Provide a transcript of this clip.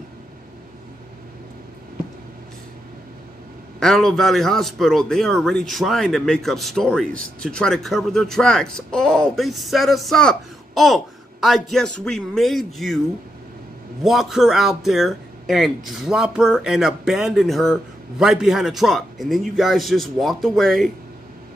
Antelope Valley Hospital, they are already trying to make up stories to try to cover their tracks. Oh, they set us up. Oh, I guess we made you walk her out there and drop her and abandon her right behind a truck. And then you guys just walked away.